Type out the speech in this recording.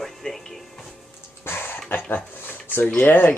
Thinking. So yeah,